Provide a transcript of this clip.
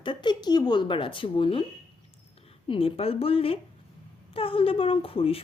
তাতে কি বলবার আছে বলুন? নেপাল বললে, তাহলে বরং খরিশ।